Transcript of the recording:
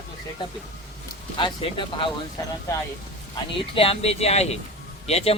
जो सेटअप आहे, हा सेटअप हा वनसरांचा आहे आणि इथले आंबे जे आहे याच्या.